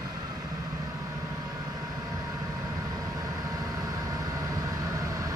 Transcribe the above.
(no speech)